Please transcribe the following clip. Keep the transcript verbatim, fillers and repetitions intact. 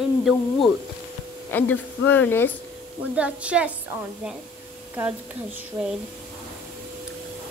In the wood and the furnace with a chest on them, God constrained.